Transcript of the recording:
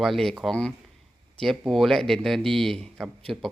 ว่าเลขของ เจ๊ปูและเด่นเดินดีกับชุดประ